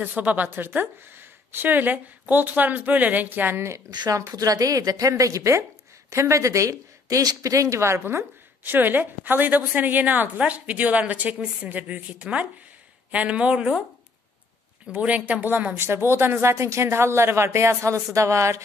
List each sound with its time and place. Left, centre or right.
0.0 s speech: right
3.9 s a woman's voice: right
4.2 s a woman's voice: right; by 13.8 s centre
14.9 s a woman's voice: right